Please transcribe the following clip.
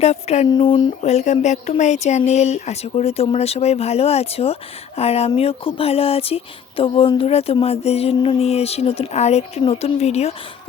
Afternoon, welcome back to my channel. আশা করি তোমরা সবাই ভালো আছো আর আমিও খুব ভালো আছি। তো বন্ধুরা, তোমাদের জন্য নিয়ে এসেছি নতুন আরেকটি নতুন ভিডিও।